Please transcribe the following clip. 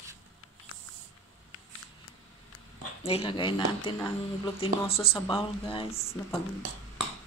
Ilagay natin ang glutinoso sa bowl, guys.